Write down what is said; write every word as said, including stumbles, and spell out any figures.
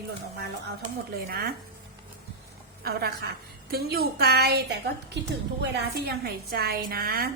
หล่นออกมาเราเอาทั้งหมดเลยนะ เอาละค่ะ ถึงอยู่ไกลแต่ก็คิดถึงทุกเวลาที่ยังหายใจนะ